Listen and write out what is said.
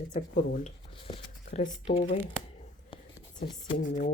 Це король крестовий, це сім'я.